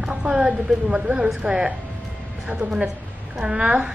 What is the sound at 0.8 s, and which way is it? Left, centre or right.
Speech, right.